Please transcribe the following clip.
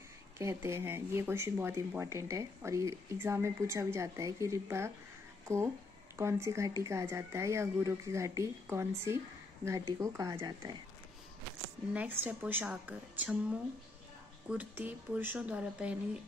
कहते हैं। ये क्वेश्चन बहुत इंपॉर्टेंट है और ये एग्जाम में पूछा भी जाता है कि रिब्बा को कौन सी घाटी कहा जाता है या अंगूरों की घाटी कौन सी घाटी को कहा जाता है। नेक्स्ट है पोशाक। छम्मू कुर्ती पुरुषों द्वारा पहनी।